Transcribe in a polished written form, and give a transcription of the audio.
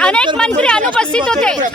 अनेक मंत्री अनुपस्थित होते.